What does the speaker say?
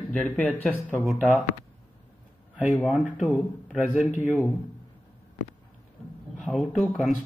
ZPHS Toguta. I want to present you how to construct.